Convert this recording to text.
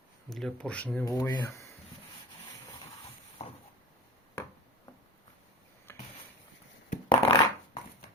Для поршневої.